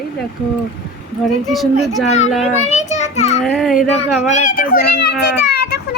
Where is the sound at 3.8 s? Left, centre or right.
Left.